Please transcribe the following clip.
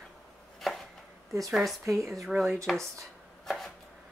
This recipe is really just